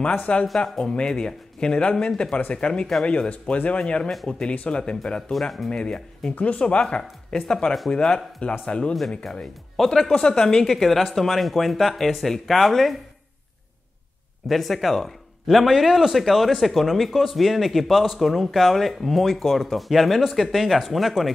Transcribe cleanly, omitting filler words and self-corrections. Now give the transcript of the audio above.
Más alta o media. Generalmente para secar mi cabello después de bañarme utilizo la temperatura media, incluso baja, esta para cuidar la salud de mi cabello. Otra cosa también que querrás tomar en cuenta es el cable del secador. La mayoría de los secadores económicos vienen equipados con un cable muy corto y al menos que tengas una conexión